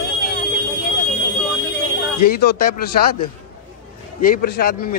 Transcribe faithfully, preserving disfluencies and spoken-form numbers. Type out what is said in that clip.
यही तो होता है प्रसाद, यही प्रसाद में।